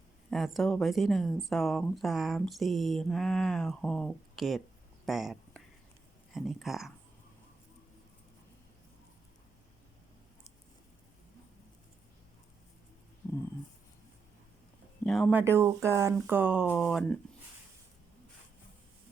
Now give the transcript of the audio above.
โซ่ไปที่1 2 3 4 5 6 7 8อันนี้ค่ะ เรามาดูกันก่อน